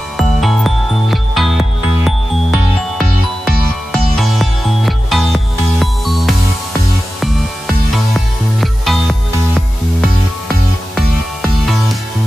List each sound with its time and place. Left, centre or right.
0.2 s music: centre